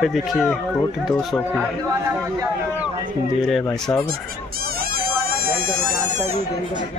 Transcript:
पे देखिए कोट 200 के दे रहे भाई साहब।